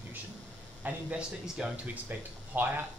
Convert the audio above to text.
An investor is going to expect higher